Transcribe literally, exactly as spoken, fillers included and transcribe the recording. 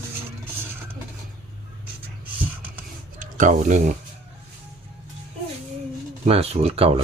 เก้าหนึ่ง มาศูนย์เก้า